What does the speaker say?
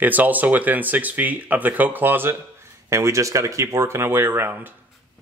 It's also within 6 feet of the coat closet, and we just got to keep working our way around.